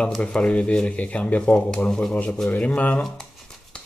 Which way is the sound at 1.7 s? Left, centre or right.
Centre.